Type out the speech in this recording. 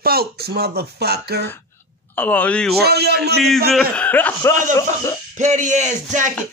Folks, motherfucker. Show your motherfucker petty ass jacket.